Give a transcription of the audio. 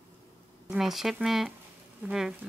My shipment for